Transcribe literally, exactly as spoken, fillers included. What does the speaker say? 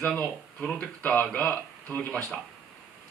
膝のプロテクターが届きました。